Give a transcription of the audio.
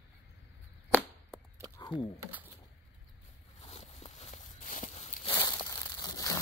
Whew.